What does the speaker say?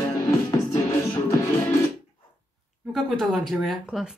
Ну, какой талантливый, а? Класс.